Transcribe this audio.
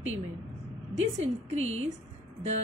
This increase the